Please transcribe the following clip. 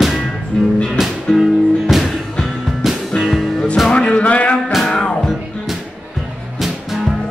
Turn your lamp down.